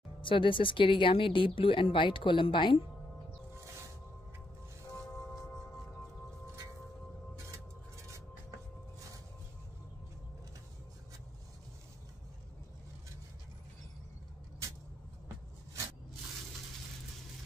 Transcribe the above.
So this is Kirigami deep blue and white columbine.